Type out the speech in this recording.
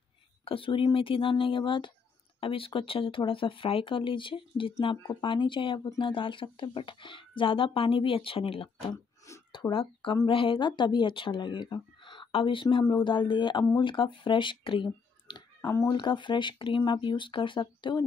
कसूरी मेथी डालने के बाद अब इसको अच्छा से थोड़ा सा फ्राई कर लीजिए। जितना आपको पानी चाहिए आप उतना डाल सकते हैं, बट ज़्यादा पानी भी अच्छा नहीं लगता, थोड़ा कम रहेगा तभी अच्छा लगेगा। अब इसमें हम लोग डाल दिए अमूल का फ्रेश क्रीम। अमूल का फ्रेश क्रीम आप यूज़ कर सकते हो।